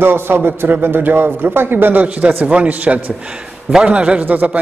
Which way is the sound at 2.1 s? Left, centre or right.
Right.